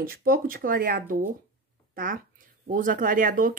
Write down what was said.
Gente, pouco de clareador, tá? Vou usar clareador.